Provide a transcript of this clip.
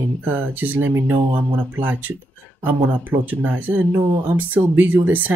Just let me know, I'm gonna upload tonight. I said, no, I'm still busy with the.